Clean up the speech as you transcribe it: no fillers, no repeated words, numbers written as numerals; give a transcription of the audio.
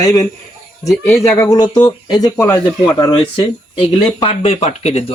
চাইবেন যে এই জায়গাগুলো তো এই যে কলার যে পোয়াটা রয়েছে এগুলো part by part কেটে দেওয়া।